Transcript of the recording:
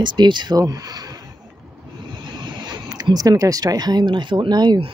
It's beautiful. I was going to go straight home and I thought, no,